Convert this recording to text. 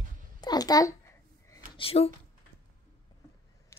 تعال تعال. شو؟